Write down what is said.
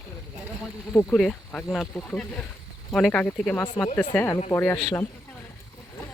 পুকুরে, ভাগনার পুকুর। অনেক আগে থেকে মাছ মারতেছে, আমি পরে আসলাম।